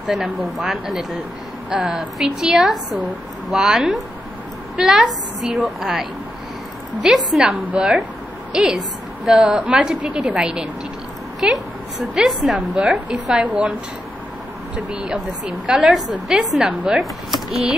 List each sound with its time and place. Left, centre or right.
0.0 s a woman's voice: centre
9.2 s a woman's voice: centre
12.5 s a woman's voice: centre
14.9 s a woman's voice: centre